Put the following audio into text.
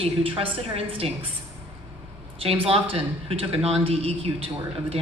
Who trusted her instincts. James Lofton, who took a non-DEQ tour of the